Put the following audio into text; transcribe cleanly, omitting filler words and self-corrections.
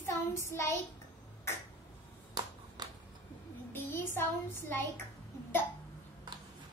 Sounds like K. D sounds like D.